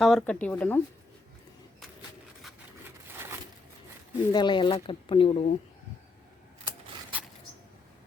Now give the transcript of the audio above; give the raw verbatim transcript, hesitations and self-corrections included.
Cover கட்டி விடணும். இந்த இலையெல்லாம் கட் பண்ணி விடுவோம்.